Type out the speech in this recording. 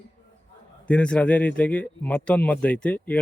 ದಿನಸರಿ ಅದೇ ರೀತಿಯಾಗಿ ಮತ್ತೊಂದು ಮದ್ದು ಐತಿ.